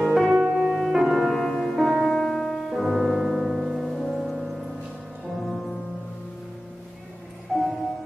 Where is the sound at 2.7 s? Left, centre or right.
Centre.